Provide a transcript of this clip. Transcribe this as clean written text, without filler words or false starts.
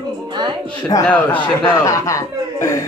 Chanel, Chanel.